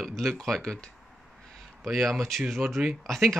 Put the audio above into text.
Look quite good. But yeah, I'm gonna choose Rodri. I think.